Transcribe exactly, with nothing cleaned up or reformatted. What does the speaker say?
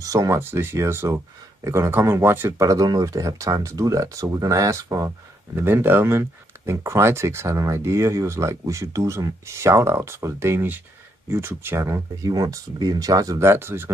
So much this year, so they're gonna come and watch it, but I don't know if they have time to do that. So we're gonna ask for an event admin. Then Crytex had an idea. He was like, we should do some shout outs for the Danish YouTube channel. He wants to be in charge of that, so he's gonna